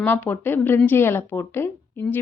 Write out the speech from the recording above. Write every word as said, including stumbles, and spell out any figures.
போட்டு பிரிஞ்சி இலை போட்டு இஞ்சி.